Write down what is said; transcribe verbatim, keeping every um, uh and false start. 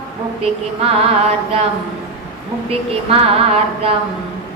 ముక్తికి మార్గం, ముక్తికి మార్గం.